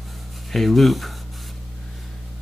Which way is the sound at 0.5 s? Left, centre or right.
Centre.